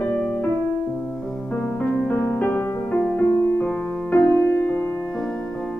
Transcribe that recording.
(no speech)